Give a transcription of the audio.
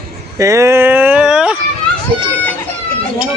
એ.